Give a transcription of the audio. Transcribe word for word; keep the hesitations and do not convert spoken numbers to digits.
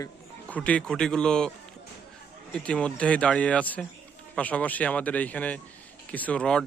খুঁটি, খুঁটিগুলো ইতিমধ্যেই দাঁড়িয়ে আছে। পাশাপাশি আমাদের এইখানে কিছু রড।